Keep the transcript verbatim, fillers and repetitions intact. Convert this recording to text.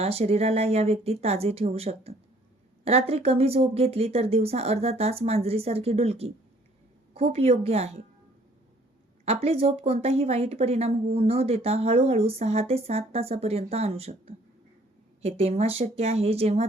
शरीराला या व्यक्ती ताजे ठेवू शकतात. रात्री कमी झोप घेतली तर दिवसा अर्धा तास मांजरीसारखी डुलकी खूप योग्य आहे. आपली झोप कोणताही वाईट परिणाम होऊ न देता हळूहळू सहा ते सात तासापर्यंत आणू शकता. हे तेव्हाच शक्य आहे जेव्हा.